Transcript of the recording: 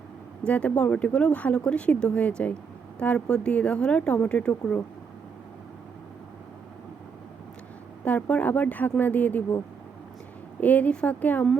যাতে বরবটিগুলো ভালো করে সিদ্ধ হয়ে যায়। তারপর দিয়ে দেওয়া হলো টমেটো টুকরো। তারপর আবার ঢাকনা দিয়ে দিব। এরই ফাঁকে আম্মু।